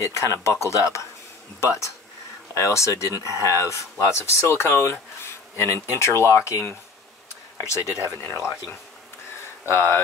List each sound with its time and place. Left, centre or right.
0.0 s speech: left
9.7 s speech: left